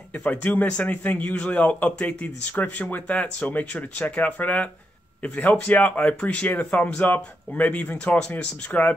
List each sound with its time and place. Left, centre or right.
0.2 s a man's voice: left